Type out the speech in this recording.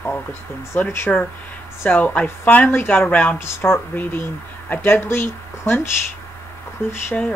All Good Things Literature. So I finally got around to start reading A Deadly Cliche.